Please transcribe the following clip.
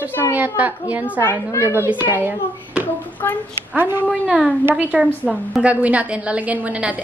Lang yata yan sa ano, Nueva Vizcaya. Coco Crunch. Ah, no more na. Lucky Charms lang. Ang gagawin natin, lalagyan muna natin.